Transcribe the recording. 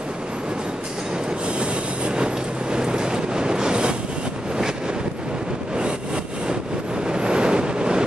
(no speech)